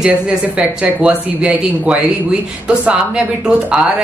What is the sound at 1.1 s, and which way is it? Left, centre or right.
Speech, centre.